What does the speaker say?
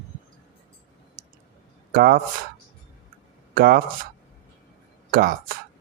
Calf, calf, calf.